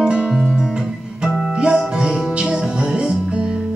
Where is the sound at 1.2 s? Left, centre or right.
Centre.